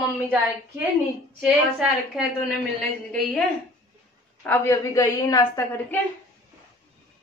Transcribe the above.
Mummy जा रखी है नीचे, से आ रखे है तो उन्हें मिलने गई है, अभी अभी गई है नाश्ता करके।